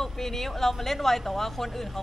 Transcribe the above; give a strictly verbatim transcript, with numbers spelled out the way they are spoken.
ปีนี้เรามาเล่นไวแต่ว่าคนอื่นเขา